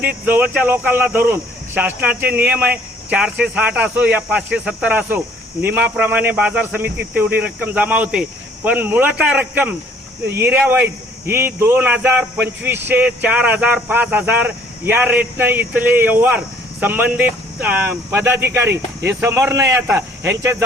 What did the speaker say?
जवळच्या लोकांना धरून शासनाचे नियम आहे, 460 असो या 570 असो, नियमाप्रमाणे बाजार समितीत तेवढी रक्कम जमा होते. पण मुळतः रक्कम एरिया वाईज ही 2000, 2500, 4000, 5000 या रेटनं इथले व्यवहार संबंधित पदाधिकारी हे समोर न येता ह्यांच्या.